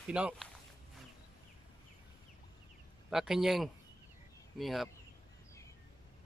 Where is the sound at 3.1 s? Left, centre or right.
Centre.